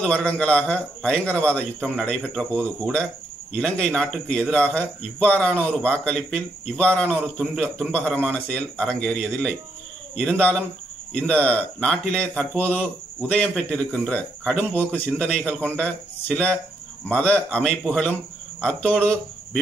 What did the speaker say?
வருடங்களாக பயங்கரவாத யுத்தம் நடைபெற்ற போது கூட இலங்கை நாட்டுக்கு எதிராக இவ்வாறான ஒரு வாக்களிப்பில் இவ்வாறான ஒரு துன்பகரமான செயல் அரங்கேறியதில்லை. இருந்தாலும் இந்த நாட்டிலே தற்போது உதயம் பெற்றிருக்கின்ற கடும் போக்கு சிந்தனைகள் கொண்ட சில மத அமைப்புகளும் அத்தோடு